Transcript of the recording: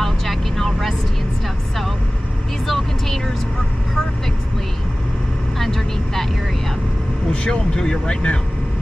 Bottle jack getting all rusty and stuff. So these little containers work perfectly underneath that area. We'll show them to you right now.